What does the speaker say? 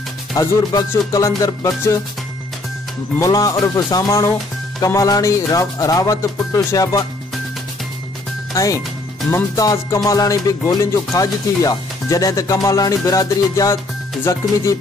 حضور بخش، قلندر بخش، ملان عرف ساماڻو ڪمالاڻي، راوت پٽ شهبا ۽ ممتاز ڪمالاڻي به گولين جو کاڄ ٿي ويا، جڏهن ته ڪمالاڻي برادري جا زخمي ٿي.